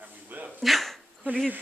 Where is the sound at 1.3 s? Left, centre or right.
Right.